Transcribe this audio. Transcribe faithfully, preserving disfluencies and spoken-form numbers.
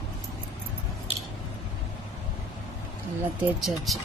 நல்லா தேய்ச்சாச்சு.